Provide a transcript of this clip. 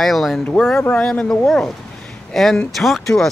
Island, wherever I am in the world, and talk to us.